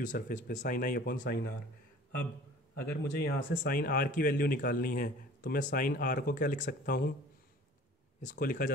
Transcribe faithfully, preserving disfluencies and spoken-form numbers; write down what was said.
Surface पे sine i upon sine r। अब अगर मुझे यहाँ से साइन are की वैल्यू निकालनी है तो मैं साइन are को क्या लिख सकता हूँ, इसको लिखा जा।